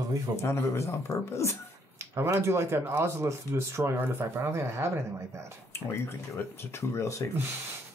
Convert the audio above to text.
None of it was on purpose. I want to do like an Ozolith destroying artifact, but I don't think I have anything like that. Well, you can do it. It's a 2-rail safety.